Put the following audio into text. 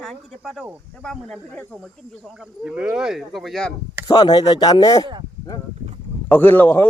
หารกินแต่ปลาโด แต่ว่ามื้อนั้นเพิ่นเฮ็ดส่งมากินอยู่สองสาม กินเลย บ่ต้องไปย้าน ซ่อนให้ตาจันแหน่ เอาขึ้นแล้วข้าง